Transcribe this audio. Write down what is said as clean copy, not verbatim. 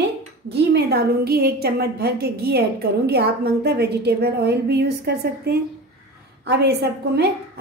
घी में डालूंगी, 1 चम्मच भर के घी ऐड करूंगी। आप मंगता वेजिटेबल ऑयल भी यूज़ कर सकते हैं। अब ये सबको मैं